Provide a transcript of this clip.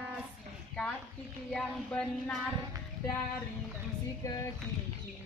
Sikat gigi yang benar dari gusi ke gigi.